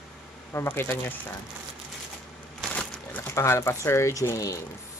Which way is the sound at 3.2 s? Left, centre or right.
Left.